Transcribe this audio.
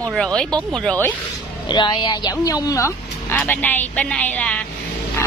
Mùa rưỡi, 4 mùa rưỡi. Rồi giảo nhung nữa. Bên đây là.